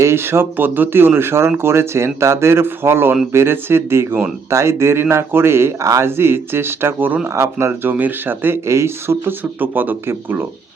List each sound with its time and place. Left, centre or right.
0.0 s speech: right
7.7 s speech: right
8.6 s speech: right
9.4 s speech: right